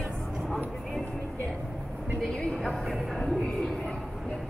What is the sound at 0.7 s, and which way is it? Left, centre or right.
Vehicle, centre.